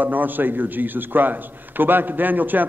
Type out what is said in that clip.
And our Savior Jesus Christ. Go back to Daniel chapter